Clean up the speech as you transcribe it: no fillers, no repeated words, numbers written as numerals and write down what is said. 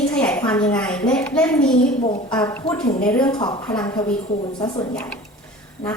ขยายความยังไงเล่มนี้ พูดถึงในเรื่องของพลังทวีคูณซะส่วนใหญ่ นะ